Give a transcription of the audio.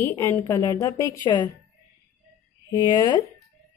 And color the picture. Here.